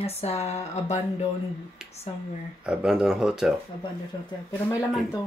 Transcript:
Sa abandoned somewhere. Abandoned hotel. Abandoned hotel. Pero may laman to.